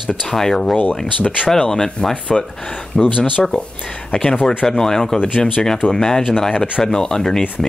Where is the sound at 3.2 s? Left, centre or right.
Right.